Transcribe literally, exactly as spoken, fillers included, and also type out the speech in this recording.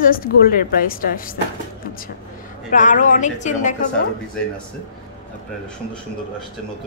Just গোল্ডের প্রাইসটা আসছে। আচ্ছা, আরো অনেক চেন দেখাবো। আরো ডিজাইন আছে আপনার, সুন্দর সুন্দর আসছে নতুন।